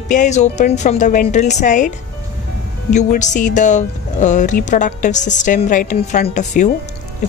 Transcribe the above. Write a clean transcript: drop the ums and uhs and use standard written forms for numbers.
Is opened from the ventral side, you would see the reproductive system right in front of you.